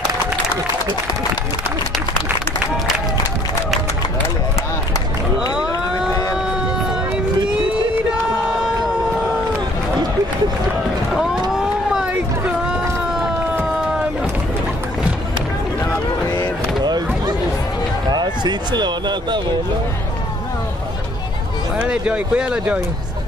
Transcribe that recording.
¡Ay, mira! ¡Oh, my God! Ay, ah, sí, se la van a dar la bola. Órale, Joey, cuídalo, Joey.